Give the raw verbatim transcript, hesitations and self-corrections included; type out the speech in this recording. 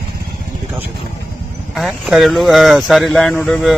विकास होता है। सारे लोग सारी लाइन।